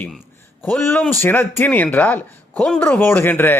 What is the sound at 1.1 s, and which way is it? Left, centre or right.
Speech, left.